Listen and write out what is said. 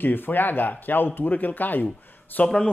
Foi H, que é a altura que ele caiu. Só para não